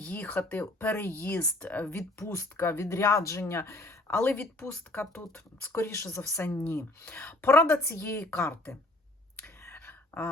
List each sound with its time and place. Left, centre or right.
0.0 s speech: left
2.1 s speech: left
4.1 s speech: left
5.7 s speech: left
7.0 s speech: centre
7.3 s speech: left
9.7 s a sound: left